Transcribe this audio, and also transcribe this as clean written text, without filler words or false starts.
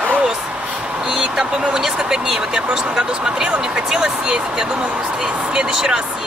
Роз. И там, по-моему, несколько дней. Вот я в прошлом году смотрела, мне хотелось съездить. Я думала, в следующий раз.